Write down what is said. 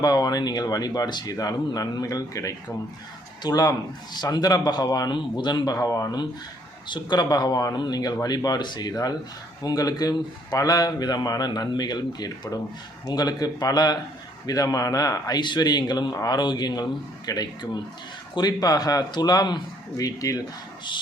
பகவானை நீங்கள் வழிபாடு செய்தாலும் நன்மைகள் கிடைக்கும். துலாம் சந்திர பகவானும் புதன் பகவானும் சுக்கிர பகவானும் நீங்கள் வழிபாடு செய்தால் உங்களுக்கு பல விதமான நன்மைகளும் ஏற்படும். உங்களுக்கு பல விதமான ஐஸ்வர்யங்களும் ஆரோக்கியங்களும் கிடைக்கும். குறிப்பாக துலாம் வீட்டில்.